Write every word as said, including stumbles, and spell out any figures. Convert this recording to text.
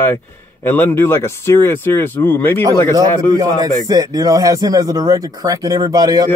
And let him do like a serious, serious, ooh, maybe even like a taboo topic. On that set, you know, has him as a director cracking everybody up.